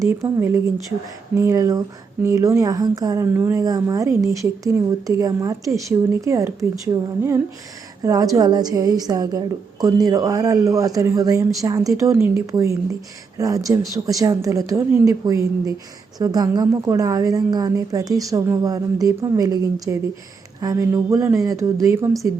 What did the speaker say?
దీపం వెలిగించు. నీలోని అహంకారం నూనెగా మారి నీ శక్తిని ఒత్తిగా మార్చి శివునికి అర్పించు అని రాజు అలా చేయసాగాడు. కొన్ని వారాల్లో అతని హృదయం శాంతితో నిండిపోయింది. రాజ్యం సుఖశాంతులతో నిండిపోయింది. సో గంగమ్మ కూడా ఆ విధంగానే ప్రతి సోమవారం దీపం వెలిగించేది. ఆమె నువ్వుల నూనెతో దీపం సిద్ధం.